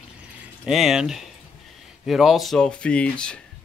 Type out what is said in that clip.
And it also feeds